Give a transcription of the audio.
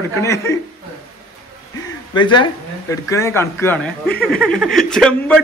എടുക്കണേ എടുക്കണേ കണക്കാണേ ചെമ്പ.